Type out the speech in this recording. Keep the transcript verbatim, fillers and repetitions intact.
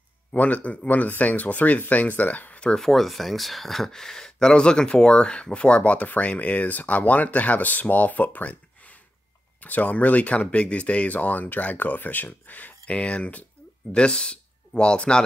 One of, one of the things, well, three of the things that, three or four of the things that I was looking for before I bought the frame is I wanted to have a small footprint. So I'm really kind of big these days on drag coefficient. And this, while it's not